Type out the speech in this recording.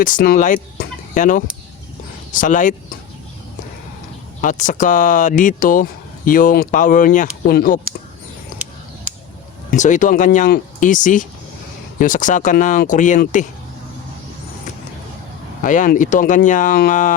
Switch ng light. Yan o. Sa light. At saka dito yung power niya, on off. So ito ang kanyang AC, yung saksakan ng kuryente. Ayan, ito ang kanyang